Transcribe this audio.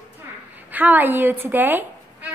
How are you today?